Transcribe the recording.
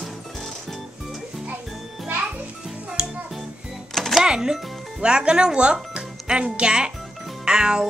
Then we're gonna look and get our